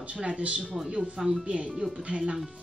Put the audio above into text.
出来的时候又方便又不太浪费。